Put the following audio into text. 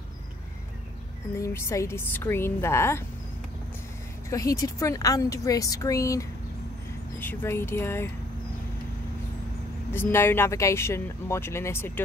And then your Mercedes screen there. It's got heated front and rear screen. That's your radio. There's no navigation module in this, so it does